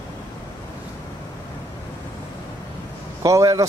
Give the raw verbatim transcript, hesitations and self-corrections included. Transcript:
Qual era